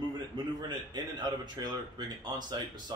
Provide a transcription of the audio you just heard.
Maneuvering it in and out of a trailer, bring it on site beside.